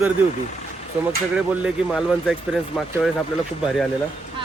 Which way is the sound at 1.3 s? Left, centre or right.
Centre.